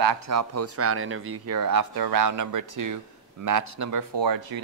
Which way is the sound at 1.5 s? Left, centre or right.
Right.